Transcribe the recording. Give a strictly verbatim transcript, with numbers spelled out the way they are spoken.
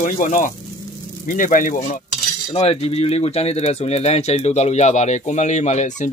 ကြီးပေါ့နော်မိနစ်ပိုင်းလေးပေါ့နော်ကျွန်တော်ရဲ့ဒီဗီဒီယိုလေးကိုကြိုက်နေတဲ့ဆိုရင်လည်း like share လုပ်သွားလို့ရပါတယ်။ Comment လေးမှာလည်းအဆင်